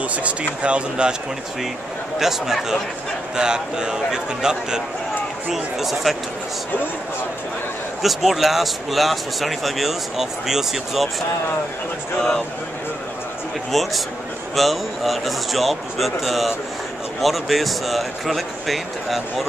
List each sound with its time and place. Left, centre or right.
0.1 s speech: right
2.1 s a man's voice: centre
8.0 s speech: centre
12.2 s speech: centre
13.7 s speech: centre